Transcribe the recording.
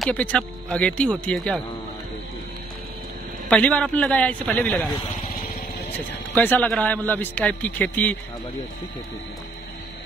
की अपेक्षा अगेती होती है क्या? हाँ, पहली बार आपने लगाया है, इससे पहले भी लगाया? अच्छा, तो कैसा लग रहा है मतलब इस टाइप की खेती? हाँ, बड़ी अच्छी खेती है।